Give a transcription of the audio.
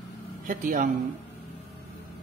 Heti ang.